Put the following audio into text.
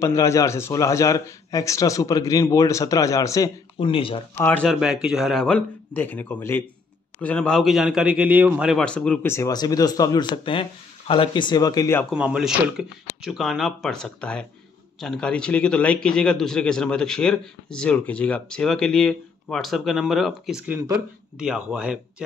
15,000 से 16,000, extra super green bold 17,000 से 19,000, 8,000 bag की जो है अराइवल देखने को मिली। रोजाना भाव की जानकारी के लिए हमारे व्हाट्सएप ग्रुप की सेवा से भी दोस्तों आप जुड़ सकते हैं। हालांकि सेवा के लिए आपको मामूली शुल्क चुकाना पड़ सकता है। जानकारी अच्छी लगी तो लाइक कीजिएगा, दूसरे के नंबर तक शेयर जरूर कीजिएगा। सेवा के लिए व्हाट्सएप का नंबर आपकी स्क्रीन पर दिया हुआ है।